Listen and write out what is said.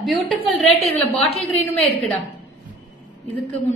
Beautiful red. இதுல பாட்டில் கிரீனுமே இருக்குடா. இதுக்கு.